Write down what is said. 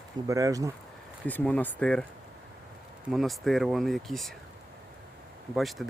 Обережно. Якийсь монастир. Монастир вон якийсь. Бачите,